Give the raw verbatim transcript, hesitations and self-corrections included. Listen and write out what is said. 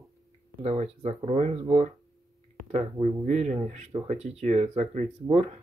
Давайте закроем сбор. Так, вы уверены, что хотите закрыть сбор?